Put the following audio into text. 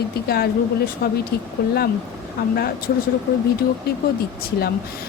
দিকে আসবো বলে সবই ঠিক করলাম। আমরা ছোটো ছোটো করে ভিডিও ক্লিপও দিচ্ছিলাম।